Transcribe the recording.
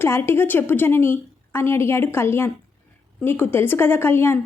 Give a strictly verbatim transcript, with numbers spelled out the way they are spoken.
క్లారిటీగా చెప్పు జనని అని అడిగాడు కళ్యాణ్. నీకు తెలుసు కదా కళ్యాణ్.